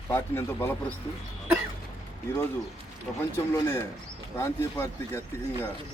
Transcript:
పార్టీని ఎంతో బలపరుస్తూ ఈరోజు ప్రపంచంలోనే ప్రాంతీయ పార్టీకి అత్యధికంగా.